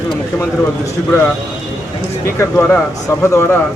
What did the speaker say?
ముఖ్యమంత్రి వారి దృష్టికి కూడా స్పీకర్ ద్వారా, సభ ద్వారా.